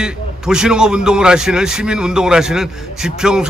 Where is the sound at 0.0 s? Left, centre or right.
Centre.